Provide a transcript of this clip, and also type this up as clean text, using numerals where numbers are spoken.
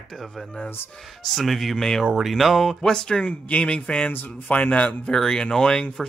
And as some of you may already know, Western gaming fans find that very annoying for